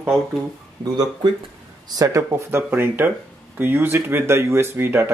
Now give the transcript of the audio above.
How to do the quick setup of the printer to use it with the USB data